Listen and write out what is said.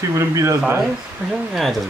It wouldn't be that bad. 5 or something? Yeah, it doesn't.